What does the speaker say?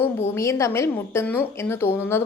ഭൂമിയും തമ്മിൽ മുട്ടുന്നു എന്ന് തോന്നുന്നത്.